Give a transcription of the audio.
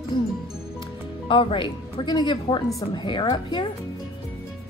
All right, we're gonna give Horton some hair up here.